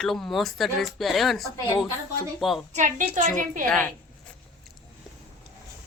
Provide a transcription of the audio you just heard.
એટલો મસ્ત ડ્રેસ પહેર્યો ને, બહુ સુપર. ચડ્ડી તો જેમ પહેરાય.